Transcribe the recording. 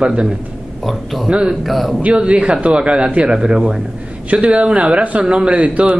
Parte nuestra. Por todo, No, cada uno. Dios deja todo acá en la tierra, pero bueno. Yo te voy a dar un abrazo en nombre de todo.